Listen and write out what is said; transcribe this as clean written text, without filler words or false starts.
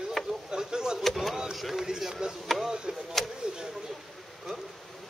Toujours être au doigt, faut laisser la place aux autres. Comme.